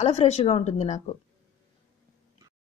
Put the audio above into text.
ఫ్రెష్గా ఉంటుంది నాకు.